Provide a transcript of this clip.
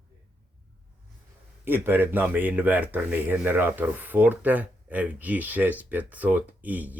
І перед нами інверторний генератор Forte FG6500IE.